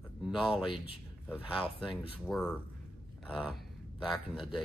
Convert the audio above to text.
knowledge of how things were back in the day.